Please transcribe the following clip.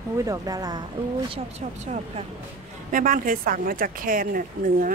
อุ้ยดอกดาราอุ้ยชอบชอบชอบค่ะ แม่บ้านเคยสั่งมาจากแคนน่ะเหนือ